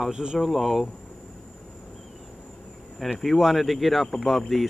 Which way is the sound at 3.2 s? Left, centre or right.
Centre.